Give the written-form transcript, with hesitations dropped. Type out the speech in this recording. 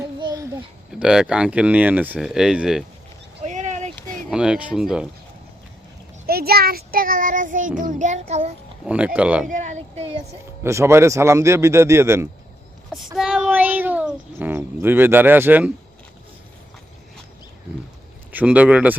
এটা এক আঙ্কেল নিয়ে এনেছে, এই যে অনেক সুন্দর। এই যে আরেকটা কালার আছে, এই দুইটার কালার। অনেক কালার। সবাইরে সালাম দিয়ে বিদায় দিয়ে দেন। আসসালামু আলাইকুম। দুই ভাই দাঁড়িয়ে আসেন, সুন্দর করে এটা।